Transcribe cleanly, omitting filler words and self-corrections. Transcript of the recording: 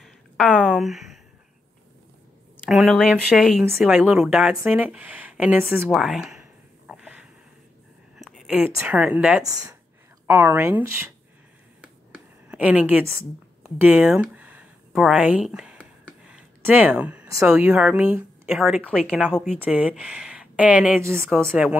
On the lampshade, you can see like little dots in it, and this is why. It turned, that's orange, and it gets dim, bright, dim. So you heard me, heard it click, and I hope you did. And it just goes to that one.